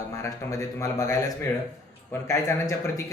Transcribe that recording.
महाराष्ट्रामध्ये तुम्हाला बघायलाच मिळलं. पण काही जणांच्या प्रतिक्रिया.